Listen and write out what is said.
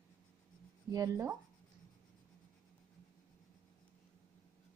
Yellow.